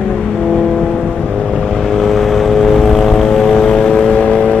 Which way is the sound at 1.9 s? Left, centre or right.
Centre.